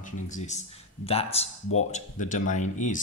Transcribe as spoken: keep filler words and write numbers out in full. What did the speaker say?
Exists. That's what the domain is.